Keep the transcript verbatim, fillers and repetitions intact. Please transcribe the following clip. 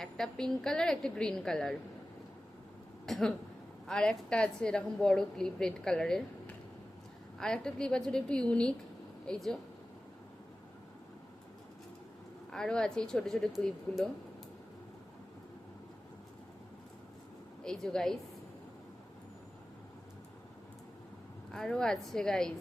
একটা pink colour, একটা green colour, আর একটা আছে এরকম বড় ক্লিপ রেড কালারের, আর একটা ক্লিপ আছে ওটা একটু ইউনিক, এই যে। আরও আছে এই ছোটো ছোটো ক্লিপগুলো, এই যে গাইস, আরও আছে গাইস।